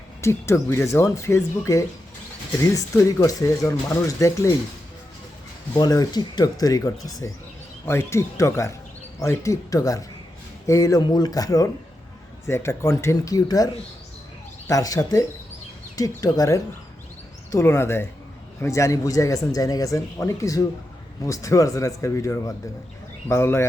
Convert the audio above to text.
TikTok video যখন ফেসবুকে reels তৈরি করছে, যখন মানুষ দেখলেই বলে ওই টিকটক তৈরি করতেছে, ওই টিকটকার, ওই টিকটকার। এই হলো মূল কারণ যে একটা কন্টেন্ট ক্রিয়েটার তার সাথে টিকটকারের তুলনা দেয়। আমি জানি বুঝে গেছেন, জানে গেছেন, অনেক কিছু বুঝতে পারছেন আজকে ভিডিওর মাধ্যমে। ভালো লাগে।